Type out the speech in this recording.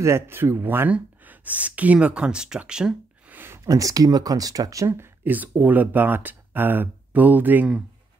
That through one, schema construction. And schema construction is all about building